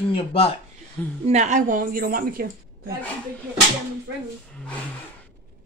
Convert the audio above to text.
In your butt. No, I won't. You don't want me to. Gotta keep it family friendly.